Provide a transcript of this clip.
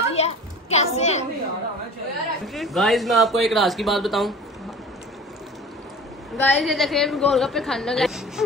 कैसे हैं? गाइस मैं आपको एक राज की बात बताऊं। गाइस ये देखिए गोलगप्पे खाने लगे।